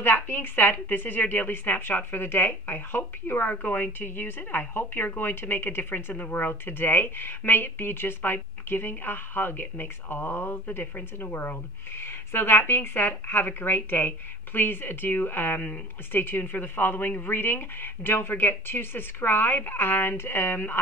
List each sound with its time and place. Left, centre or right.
0.0 s a woman's voice: left